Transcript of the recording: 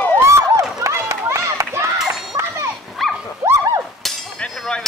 Enter right.